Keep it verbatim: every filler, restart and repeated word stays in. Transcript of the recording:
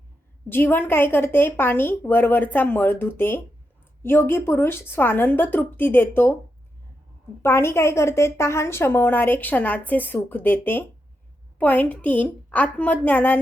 जीवन काय करते? पाणी वरवरचा मळ धुते. योगी पुरुष स्वानंद तृप्ती देतो. पाणी काय करते? तहान शमवणारे क्षणाचे सुख देते. पॉईंट तीन, आत्मज्ञानाने.